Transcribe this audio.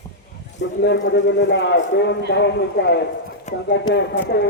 Declare मध्ये गेलेला, 2 धावा मिळत आहेत. संघाचे खाते.